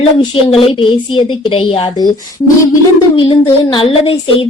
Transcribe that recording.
விஷயங்களை பேசியது கிடையாது. நீ விழுந்து விழுந்து நல்லதை செய்த.